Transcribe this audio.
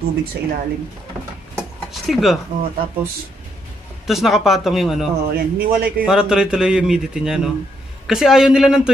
Tubig sa ilalim. Stig ah. Oh, tapos, Tapos nakapatong yung ano. Oh, yan. Hiniwalay ko yung Para tuloy-tuloy yung humidity niya, no? Kasi ayaw nila ng